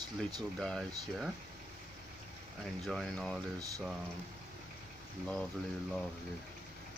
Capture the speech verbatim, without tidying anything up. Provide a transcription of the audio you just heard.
Little guys here enjoying all this um, lovely, lovely.